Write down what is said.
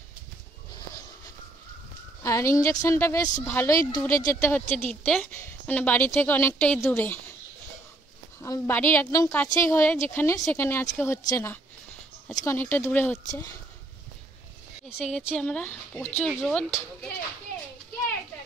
আর ইঞ্জেকশনটা বেশ ভালোই দূরে যেতে হচ্ছে দিতে, মানে বাড়ি থেকে অনেকটাই দূরে। বাড়ির একদম কাছেই হয়ে যেখানে, সেখানে আজকে হচ্ছে না, আজকে অনেকটা দূরে হচ্ছে। এসে গেছি আমরা, প্রচুর রোদ।